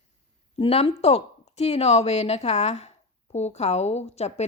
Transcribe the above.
น้ำตกที่นอร์เวย์นะคะ ภูเขาจะเป็น